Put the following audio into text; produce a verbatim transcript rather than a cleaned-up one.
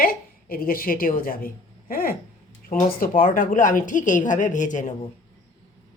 এদিকে সেটেও যাবে। হ্যাঁ, সমস্ত পরোটাগুলো আমি ঠিক এইভাবে ভেজে নেব।